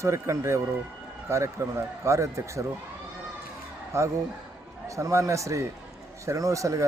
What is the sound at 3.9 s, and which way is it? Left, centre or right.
Speech, right.